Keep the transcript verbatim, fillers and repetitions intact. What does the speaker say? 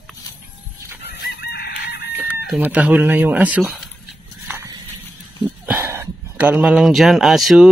Tumatahol na yung aso. Kalma lang dyan, aso.